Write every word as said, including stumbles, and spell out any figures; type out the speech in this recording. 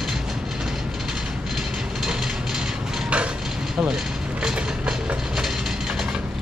Hello.